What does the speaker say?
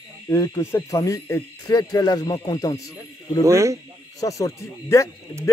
Et que cette famille est très très largement contente que le but soit sorti dès.